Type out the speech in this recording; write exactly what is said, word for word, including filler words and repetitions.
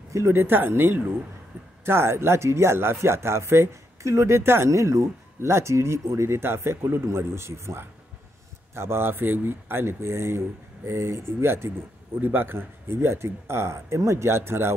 Kí ló dé tá à ní lò tá láti rí àlàáfíà tá a fẹ́? Kí ló dé tá à ní lò láti rí ohun rere tá a fẹ́ k'Olódùmarè ó ṣe fún wa? Tá a bá wá fẹ́ wí, á ní pé ẹyin o, ewé àtegbò ó rí bákan, ewé àtegbò, ẹ má jẹ́ á tanra.